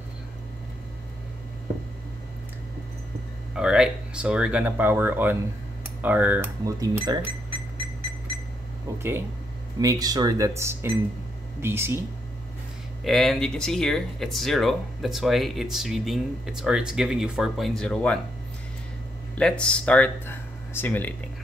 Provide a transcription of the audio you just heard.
Alright, so we're gonna power on our multimeter. Okay, make sure that's in DC. And you can see here, it's 0. That's why it's reading, it's giving you 4.01. Let's start simulating.